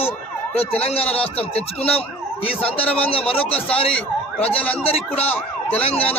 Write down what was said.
ఈరోజు తెలంగాణ రాష్ట్రం తెచ్చుకున్నాం. ఈ సందర్భంగా మరొకసారి ప్రజలందరికీ కూడా తెలంగాణ.